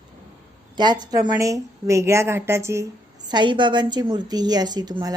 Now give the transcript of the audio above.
त्याचप्रमाणे वेगळ्या घाटाची साईबाबांची मूर्ती ही अशी तुम्हाला.